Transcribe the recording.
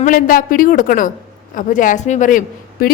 നമ്മളെന്താ പിടി കൊടുക്കണോ? അപ്പോൾ ജാസ്മിൻ പറയും, പിടി